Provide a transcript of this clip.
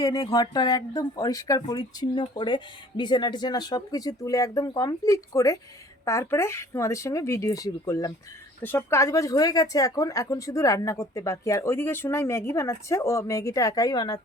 এনে ঘরটার একদম পরিষ্কার পরিচ্ছন্ন করে বিছানা টিছানা সব কিছু তুলে একদম কমপ্লিট করে তারপরে তোমাদের সঙ্গে ভিডিও শুরু করলাম। তো সব কাজ বাজ হয়ে গেছে, এখন এখন শুধু রান্না করতে বাকি। আর ওইদিকে সোনাই ম্যাগি বানাচ্ছে, ও ম্যাগিটা একাই বানাচ্ছে।